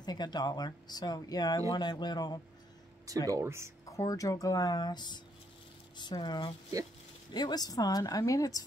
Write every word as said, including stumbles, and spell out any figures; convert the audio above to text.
Think a dollar. So yeah, I Yeah. want a little Two dollars. Cordial glass. So Yeah. It was fun. I mean, it's